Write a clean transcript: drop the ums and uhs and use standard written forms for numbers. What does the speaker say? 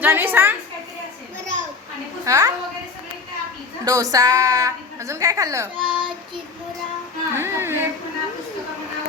जानी सांग. हा, डोसा. अजून काय खाल्लं?